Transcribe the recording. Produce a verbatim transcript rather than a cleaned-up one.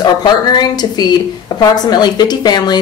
Are partnering to feed approximately fifty families.